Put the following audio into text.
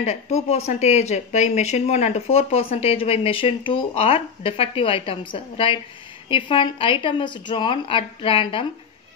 2% by machine 1 and 4% by machine 2 are defective items, right? If an item is drawn at random,